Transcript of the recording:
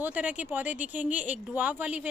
दो तरह के पौधे दिखेंगे, एक ड्वार्फ वाली।